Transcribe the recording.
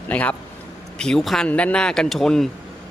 นะครับ ผิวพรรณด้านหน้ากันชน